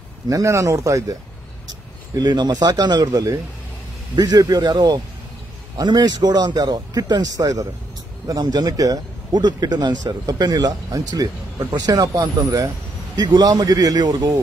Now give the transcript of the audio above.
ನಿನ್ನೆ ನಾನು ನೋಡ್ತಾ ಇದ್ದೆ, ಇಲ್ಲಿ ನಮ್ಮ ಸಾಕಾನಗರದಲ್ಲಿ ಬಿಜೆಪಿಯವರು ಯಾರೋ ಹನುಮೇಶ್ ಗೌಡ ಅಂತ ಯಾರೋ ಕಿಟ್ ಹಂಚ್ತಾ ಇದ್ದಾರೆ. ಅಂದ್ರೆ ನಮ್ಮ ಜನಕ್ಕೆ ಊಟದ ಕಿಟ್ಟನ್ನು ಹಂಚ್ತಾರೆ, ತಪ್ಪೇನಿಲ್ಲ, ಹಂಚ್ಲಿ. ಬಟ್ ಪ್ರಶ್ನೆ ಏನಪ್ಪಾ ಅಂತಂದ್ರೆ, ಈ ಗುಲಾಮಗಿರಿ ಎಲ್ಲಿವರೆಗೂ?